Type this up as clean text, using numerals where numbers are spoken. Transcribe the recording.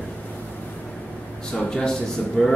So just as the bird